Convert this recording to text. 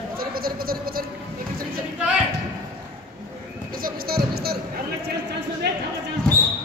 पछाडि पछाडि पछाडि पछाडि। बिस्तारै बिस्तारै।